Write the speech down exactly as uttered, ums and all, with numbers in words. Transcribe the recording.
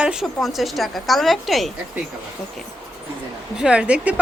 তেরোশো পঞ্চাশ টাকা। কালার একটাই? একটাই colour. Okay design. Sure, দেখতে।